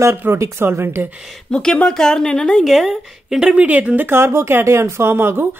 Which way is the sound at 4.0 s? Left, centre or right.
Right.